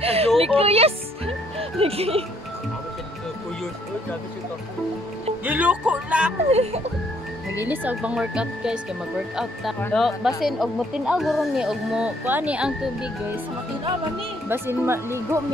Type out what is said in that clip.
Likuyos. Likuyos. Kuyos. Sabi siya Giloko lang. Magilis og pang workout guys kay mag-workout ta. No, basin og mo tin-aw guro ni og mo kuan ni ang tubig guys. Matina man ni. Basin maligo.